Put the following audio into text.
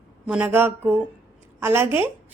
మునగాకు, అలాగే.